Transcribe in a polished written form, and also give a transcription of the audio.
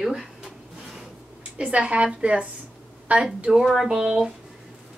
Is I have this adorable